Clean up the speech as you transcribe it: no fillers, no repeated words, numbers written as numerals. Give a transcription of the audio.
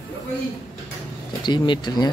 Jadi middle-nya.